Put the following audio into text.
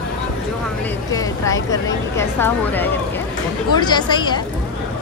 जो हम लेके ट्राई कर रहे हैं कि कैसा हो रहा है करके। गुड़ जैसा ही है।